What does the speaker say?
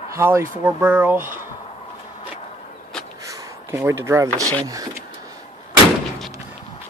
Holley 4-barrel. Can't wait to drive this thing.